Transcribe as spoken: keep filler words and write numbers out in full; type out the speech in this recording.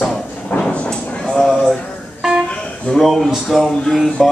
Uh, the Rolling Stones did it.